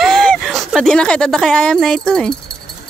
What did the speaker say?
Madi na kita da kay ayam na ito eh.